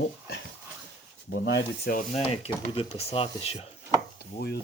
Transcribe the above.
Бо знайдеться одне, яке буде писати, що твою.